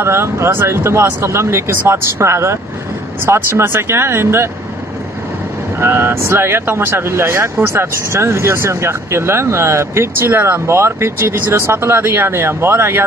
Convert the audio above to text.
Rosa iltimos qildim, lekin sotishmadi. Sotishmas ekan, endi sizlarga, tomoshabinlarga ko'rsatish uchun video syomka qilib keldim. Pepchilar ham bor, Pepchini ichida sotiladigani ham bor. Agar